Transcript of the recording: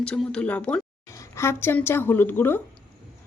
মতো লবণ, হাফ চামচা হলুদ গুঁড়ো।